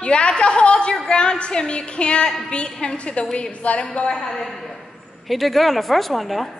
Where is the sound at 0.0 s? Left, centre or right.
Centre.